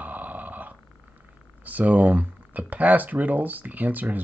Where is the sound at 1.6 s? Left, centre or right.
Right.